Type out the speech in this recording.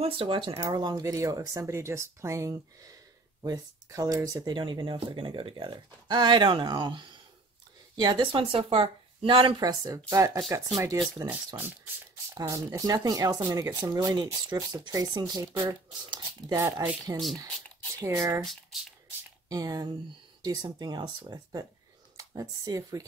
Wants to watch an hour-long video of somebody just playing with colors that they don't even know if they're going to go together? I don't know. Yeah, this one so far, not impressive, but I've got some ideas for the next one. If nothing else, I'm going to get some really neat strips of tracing paper that I can tear and do something else with. But let's see if we